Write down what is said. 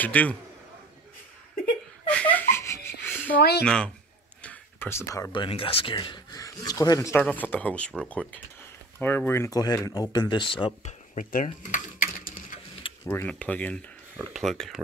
You do? Boink. No. Press the power button and got scared. Let's go ahead and start off with the hose real quick. All right, we're going to go ahead and open this up right there. We're going to plug in or plug.